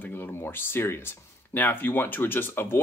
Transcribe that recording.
A little more serious. Now, if you want to just avoid